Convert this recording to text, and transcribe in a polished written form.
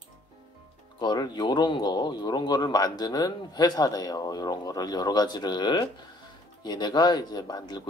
거를 요런 거를 만드는 회사래요. 요런 거를 여러 가지를 얘네가 이제 만들고.